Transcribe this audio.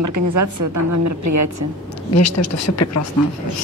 Организация данного мероприятия. Я считаю, что все прекрасно.